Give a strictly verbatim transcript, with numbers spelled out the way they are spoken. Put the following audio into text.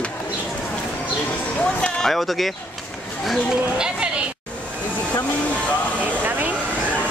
はい、おとき。 Is he coming? He's coming?